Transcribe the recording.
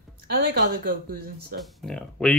I like all the Gokus and stuff. Yeah. What do